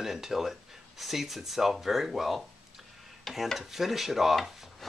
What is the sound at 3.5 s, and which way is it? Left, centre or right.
Stir, centre.